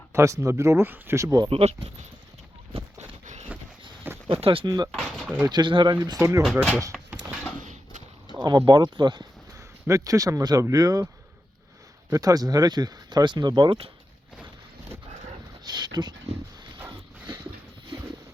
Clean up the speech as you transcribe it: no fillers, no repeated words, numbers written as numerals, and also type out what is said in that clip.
Tyson'da bir olur. Keşi boğarlar. Bak Tyson'da Keş'in herhangi bir sorunu yok arkadaşlar. Ama Barut'la ne Keş anlaşabiliyor ne Tyson. Hele ki Tyson'da Barut. Şş, dur.